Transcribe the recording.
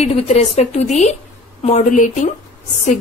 With respect to the modulating signal.